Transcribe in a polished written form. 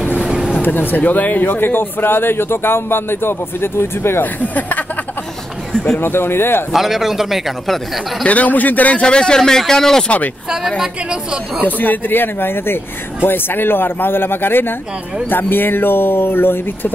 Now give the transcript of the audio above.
Yo es que cofrade, yo tocaba en banda y todo, por fin te tú estoy pegado. Pero no tengo ni idea. Ahora voy a preguntar al mexicano, espérate. Que tengo mucho interés en saber si el mexicano lo sabe. Sabe más que nosotros. Yo soy de Triana, imagínate. Pues salen los armados de la Macarena. Claro. También los he visto.